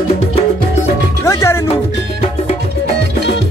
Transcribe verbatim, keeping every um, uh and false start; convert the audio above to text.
Yo jare nu.